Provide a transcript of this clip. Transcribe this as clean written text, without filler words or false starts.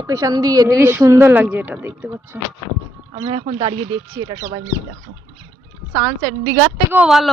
Location দিয়ে heavy সুন্দর লাগছে এটা, দেখতে পাচ্ছ। আমরা এখন দাঁড়িয়ে দেখছি এটা সবাই মিলে, দেখো। সানসেট দীঘার থেকেও ভালো।